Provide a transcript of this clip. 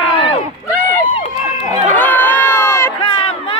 Oh, come